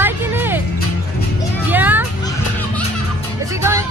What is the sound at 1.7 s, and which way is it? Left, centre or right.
Speech, centre.